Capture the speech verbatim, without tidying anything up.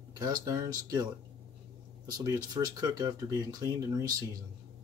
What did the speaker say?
Cast iron skillet. This will be its first cook after being cleaned and reseasoned.